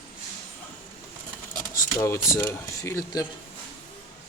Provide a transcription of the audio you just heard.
Ставиться фільтр.